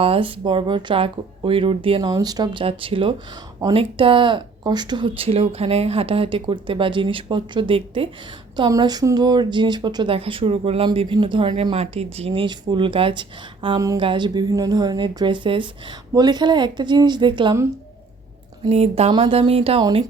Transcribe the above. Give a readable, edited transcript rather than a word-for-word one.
বাস, বড় বড় ট্রাক ওই রোড দিয়ে ননস্টপ যাচ্ছিল। অনেকটা কষ্ট হচ্ছিল ওখানে হাঁটাহাঁটি করতে বা জিনিসপত্র দেখতে। তো আমরা সুন্দর জিনিসপত্র দেখা শুরু করলাম, বিভিন্ন ধরনের মাটির জিনিস, ফুল গাছ, আম গাছ, বিভিন্ন ধরনের ড্রেসেস। বলিখেলায় একটা জিনিস দেখলাম, মানে দামাদামিটা অনেক।